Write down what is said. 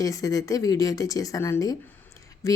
చేసేదైతే video అయితే చేశానండి.